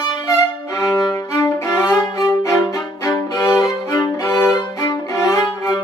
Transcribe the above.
(no speech)